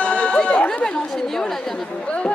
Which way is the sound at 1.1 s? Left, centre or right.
Centre.